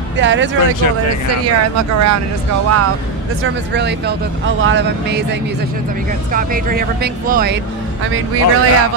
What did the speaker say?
Yeah, it is really cool to just sit here and look around and just go, wow, this room is really filled with a lot of amazing musicians. I mean, you got Scott Page right here from Pink Floyd. I mean, we really have